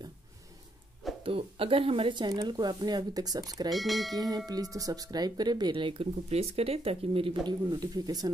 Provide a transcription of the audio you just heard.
तो अगर हमारे चैनल को आपने अभी तक सब्सक्राइब नहीं किए हैं प्लीज़ तो सब्सक्राइब करें, बेल आइकन को प्रेस करें ताकि मेरी वीडियो को नोटिफिकेशन।